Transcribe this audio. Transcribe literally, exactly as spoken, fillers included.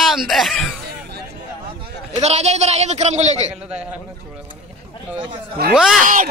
इधर आजा, इधर आजा विक्रम को लेके। वाह।